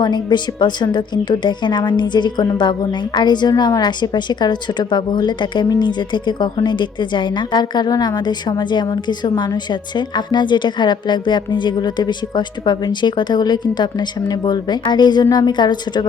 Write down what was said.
অনেক বেশি পছন্দ, কিন্তু দেখেন আমার নিজেরই কোনো বাবু নাই। আর এই জন্য আমার আশেপাশে কারো ছোট বাবু হলে তাকে আমি নিজে থেকে কখনোই দেখতে যাই না। তার কারণ আমাদের সমাজে এমন কিছু মানুষ আছে, আপনার যেটা খারাপ লাগবে, আপনি যেগুলোতে বেশি কষ্ট পাবেন, সেই কথাগুলোই কিন্তু আপনার সামনে বলবে। আর এই জন্য আমি কারো ছোট